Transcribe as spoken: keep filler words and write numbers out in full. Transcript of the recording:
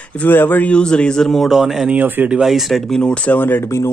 If you ever use Eraser mode on any of your device, Redmi Note seven, Redmi Note